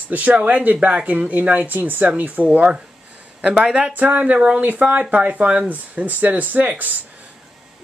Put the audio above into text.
The show ended back in 1974, and by that time there were only 5 pythons instead of 6.